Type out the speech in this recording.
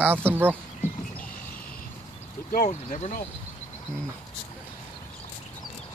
Nothing, bro. Keep going. You never know.